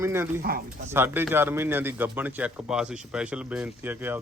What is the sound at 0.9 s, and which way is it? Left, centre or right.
Speech, centre.